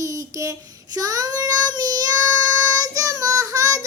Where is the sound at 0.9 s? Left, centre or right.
Right.